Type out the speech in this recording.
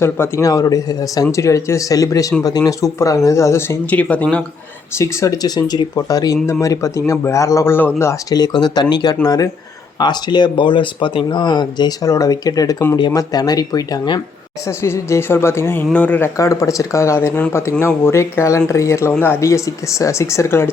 பார்த்தீங்கன்னா அவருடைய செஞ்சுரி அடித்து செலிப்ரேஷன் பார்த்தீங்கன்னா சூப்பராக இருந்தது. அதுவும் செஞ்சுரி பார்த்தீங்கன்னா 6 அடித்து செஞ்சுரி போட்டார். இந்த மாதிரி பார்த்தீங்கன்னா வேறு லெவலில் வந்து ஆஸ்திரேலியாவுக்கு வந்து தண்ணி காட்டினார். ஆஸ்திரேலியா பவுலர்ஸ் பார்த்தீங்கன்னா ஜெய்ஸ்வாலோட விக்கெட் எடுக்க முடியாமல் திணறி போயிட்டாங்க. யசஸ்வி ஜெய்ஸ்வால் பார்த்தீங்கன்னா இன்னொரு ரெக்கார்டு படைச்சிருக்காரு. அது என்னென்னு பார்த்தீங்கன்னா ஒரே கேலண்டர் இயரில் வந்து அதிக சிக்ஸர்கள்.